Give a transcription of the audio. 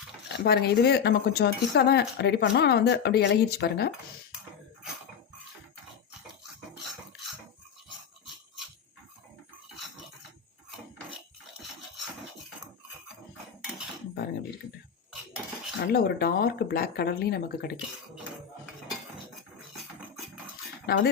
பாருங்கள், இதுவே நம்ம கொஞ்சம் திக்காக தான் ரெடி பண்ணோம். ஆனால் வந்து அப்படியே இலகிடுச்சு பாருங்கள். பாருங்கள் எப்படி இருக்குன்னு. நல்ல ஒரு டார்க் பிளாக் கலர்லேயும் நமக்கு கிடைக்கும். நான் வந்து